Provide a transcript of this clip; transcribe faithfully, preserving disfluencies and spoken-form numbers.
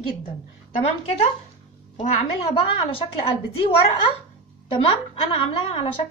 جدا. تمام كده. وهعملها بقى على شكل قلب. دي ورقة، تمام، أنا عاملاها على شكل.